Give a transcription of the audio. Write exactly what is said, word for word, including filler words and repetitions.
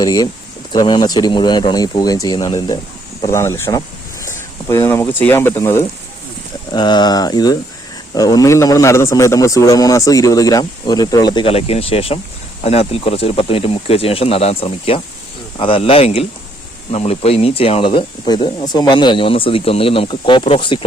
വരികയും ക്രമേണ ചെടി മുഴുവനായിട്ട് ഉണങ്ങിപ്പോവുകയും ചെയ്യുന്നതാണ് ഇതിൻ്റെ പ്രധാന ലക്ഷണം. അപ്പോൾ ഇതിന് നമുക്ക് ചെയ്യാൻ പറ്റുന്നത്, ആ, ഇത് ഒന്നുകിൽ നമ്മൾ നടുന്ന സമയത്ത് നമ്മൾ സ്യൂഡോമോണാസ് ഇരുപത് ഗ്രാം ഒരു ലിറ്റർ വെള്ളത്തിൽ കലക്കിയതിന് ശേഷം അതിനകത്തിൽ കുറച്ച് ഒരു പത്ത് മിനിറ്റ് മുക്കി വെച്ചതിന് ശേഷം നടാൻ ശ്രമിക്കുക. അതല്ല എങ്കിൽ നമ്മളിപ്പോൾ ഇനി ചെയ്യാനുള്ളത്, ഇപ്പോൾ ഇത് അസുഖം വന്നു കഴിഞ്ഞു, വന്ന സ്ഥിതിക്ക് ഒന്നുകിൽ നമുക്ക് കോപ്രോക്സി.